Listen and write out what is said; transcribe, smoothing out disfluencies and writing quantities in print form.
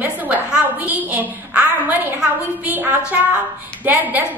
Messing with how we eat and our money and how we feed our child, that's.